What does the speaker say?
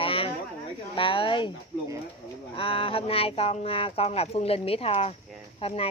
Bà ơi, hôm nay con là Phương Linh Mỹ Tho. Hôm nay.